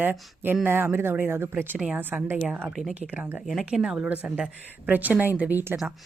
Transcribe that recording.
என்ன அமிர்தாவோட ஏதாவது பிரச்சனையா சண்டையா அப்படின்னு கேட்குறாங்க. எனக்கு என்ன அவளோட சண்டை, பிரச்சனை இந்த வீட்டில் தான்.